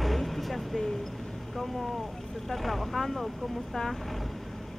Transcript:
Características de cómo se está trabajando o cómo está.